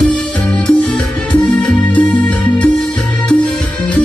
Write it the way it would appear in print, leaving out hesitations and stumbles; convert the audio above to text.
(no speech)